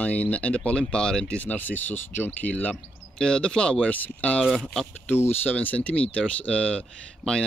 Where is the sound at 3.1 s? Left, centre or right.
Centre.